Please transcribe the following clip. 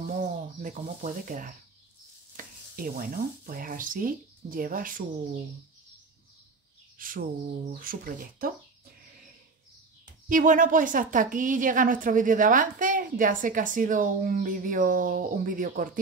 De cómo puede quedar. Y bueno, pues así lleva su proyecto. Y bueno, pues hasta aquí llega nuestro vídeo de avance. Ya sé que ha sido un vídeo cortito.